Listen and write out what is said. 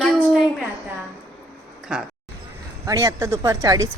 Time आहे आता. खा. आणि आत्ता दुपारच्या 2:30.